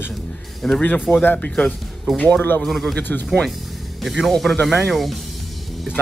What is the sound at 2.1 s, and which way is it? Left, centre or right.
Speech, left.